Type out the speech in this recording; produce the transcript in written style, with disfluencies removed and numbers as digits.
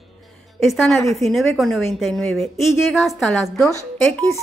Están a 19,99 y llega hasta las 2XL.